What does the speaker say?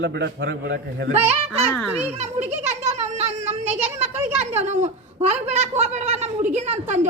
ಬಿಡಕ್ ಹೊರಗೆ ಬಿಡಕ್ ಹೆದರ್. ಭಯ ಆಗ್ತದೆ. ಈಗ ನಮ್ಮ ಹುಡುಗಿಗೆ ಅಂದೇವ್ ನಾವು, ನಮ್ಮ ನೆಗೆನಿ ಮಕ್ಕಳಿಗೆ ಅಂದೇವ್ ನಾವು, ಹೊರಗೆ ಬಿಡಕ್ ಹೋಗ್ಬೇಡವ ನಮ್ಮ ಹುಡುಗಿನ ಅಂತಂದೇವ್.